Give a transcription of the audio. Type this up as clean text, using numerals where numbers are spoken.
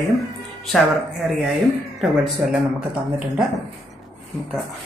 Shower ഏരിയയും ടവൽസും എല്ലാം നമുക്ക് തന്നിട്ടുണ്ട്. നമുക്ക്.